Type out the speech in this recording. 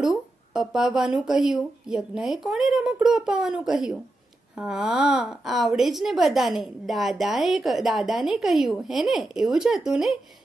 અપાવવાનું કહ્યું? યજ્ઞએ કોણે રમકડું અપાવવાનું કહ્યું? હા, આવડે જ ને બધાને. દાદાને કહ્યું, હે ને? એવું જ હતું ને?